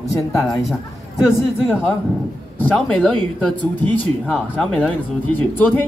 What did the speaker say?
我们先带来一下，这是这个好像小美人鱼的主题曲哈，小美人鱼的主题曲。昨天。